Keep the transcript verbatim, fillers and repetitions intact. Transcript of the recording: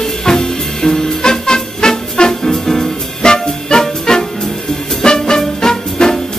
(no speech)